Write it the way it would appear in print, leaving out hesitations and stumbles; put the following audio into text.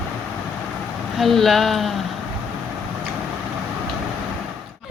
আল্লাহ।